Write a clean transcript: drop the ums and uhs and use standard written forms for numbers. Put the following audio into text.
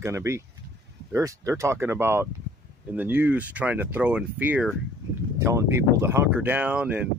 Going to be. They're talking about in the news trying to throw in fear, telling people to hunker down and